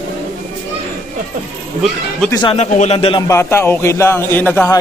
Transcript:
Buti sana kung walang dalang bata, okay lang. Eh, naghahay.